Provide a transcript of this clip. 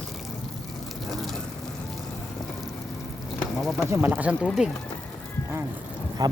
Mapapansin, malakas ang tubig. Yan.